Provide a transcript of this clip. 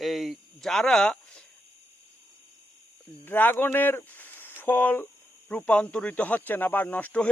এই যারা ড্রাগনের ফল রূপান্তরিত হচ্ছে না বা নষ্ট হয়ে।